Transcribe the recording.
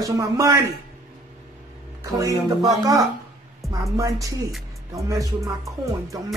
With my money. Clean the fuck up. My money. Don't mess with my coin. Don't